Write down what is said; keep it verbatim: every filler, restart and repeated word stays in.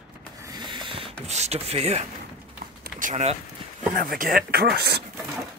Stuff here. I'm trying to navigate across.